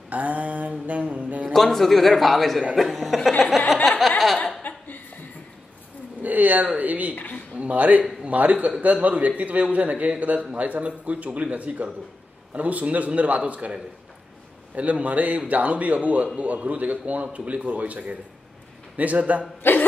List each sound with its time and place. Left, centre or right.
0.1 s mantra: right
1.1 s a sound: right
1.5 s a man's voice: centre
4.6 s chuckle: left
6.2 s a sound: right
6.8 s a man's voice: right
14.8 s a man's voice: right
19.6 s cough: left